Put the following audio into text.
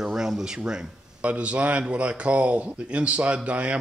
Around this ring. I designed what I call the inside diameter.